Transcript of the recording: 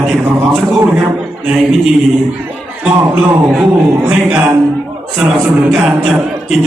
เตรียมความพร้อมสักครู่นะครับ ในพิธี มอบโล่ผู้ให้การสนับสนุนการจัดกิจ